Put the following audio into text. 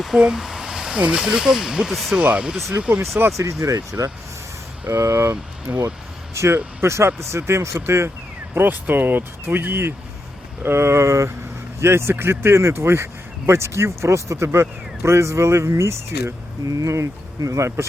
Селюком, ну не селюком, бути з села. Бути селюком із села — це різні речі. Да? Вот. Чи пишатися тим, що ти просто от, твої яйцеклітини твоїх батьків просто тебе произвели в місті. Ну, не знаю,.